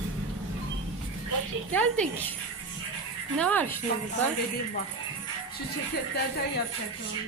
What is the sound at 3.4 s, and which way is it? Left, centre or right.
Speech, centre.